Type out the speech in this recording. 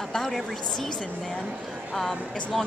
About every season then, as long